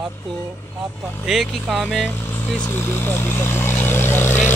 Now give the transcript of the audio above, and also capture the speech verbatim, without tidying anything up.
आपको आपका एक ही काम है कि इस वीडियो को अधिक अधिक शेयर कर दें।